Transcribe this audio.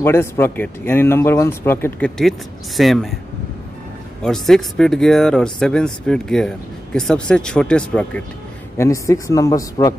बड़े स्प्रॉकेट यानी number 1 Sprocket के टीथ सेम है। और 6 स्पीड गियर और 7 स्पीड गियर के सबसे छोटे स्प्रॉकेट यानी 6 नंबर स्प्रॉकेट।